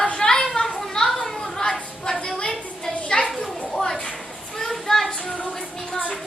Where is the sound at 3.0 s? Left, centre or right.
Left.